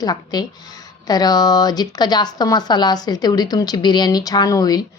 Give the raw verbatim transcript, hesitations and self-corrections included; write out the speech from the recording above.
लागते. तर जितका जास्त मसाला असेल तेवढी तुमची बिर्याणी छान होईल.